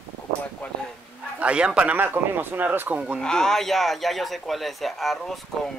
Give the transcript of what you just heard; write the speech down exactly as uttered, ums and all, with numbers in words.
¿Cómo es? ¿Cuál es? Allá en Panamá comimos un arroz con gundú. Ah, ya, ya yo sé cuál es. Arroz con...